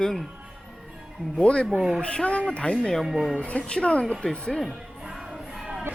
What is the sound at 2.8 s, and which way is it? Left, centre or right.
Speech, centre.